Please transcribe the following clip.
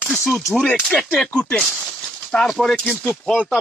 কিছু ঝুড়ে কেটে কুটে তারপরে কিন্তু ফলটা।